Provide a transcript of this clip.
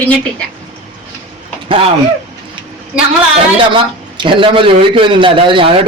കഴിഞ്ഞിട്ടില്ല. ആ. ഞങ്ങൾ എന്റെ അമ്മ ജോലിക്ക് പോയി നിന്ന, അല്ലാതെ ഞാനായിട്ട്.